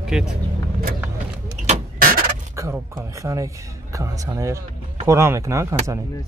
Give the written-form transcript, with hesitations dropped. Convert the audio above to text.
Кет. Коробка механик, кондиционер. Кор намекунад кондиционер?